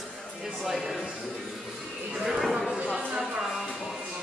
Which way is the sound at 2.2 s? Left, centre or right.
Centre.